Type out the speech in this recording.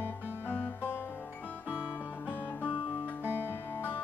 (no speech)